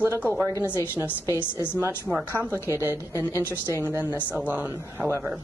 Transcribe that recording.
Political organization of space is much more complicated and interesting than this alone, however.